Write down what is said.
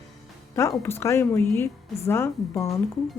Та опускаємо її за банку.